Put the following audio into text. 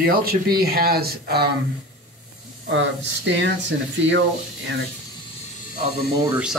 The UltraBee has a stance and a feel and of a motorcycle.